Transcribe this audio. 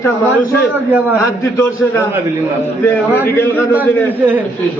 মানুষে হাত দিয়ে ধরছে না যে মেডিকেল খানো।